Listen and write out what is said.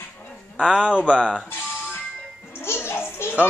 4. Did you see?